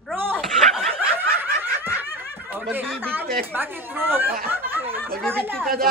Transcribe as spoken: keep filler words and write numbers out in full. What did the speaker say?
Rope. Okay. Magbibigti. Bakit rope? Magbibigti ka na.